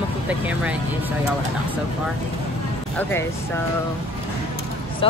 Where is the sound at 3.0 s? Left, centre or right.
Centre.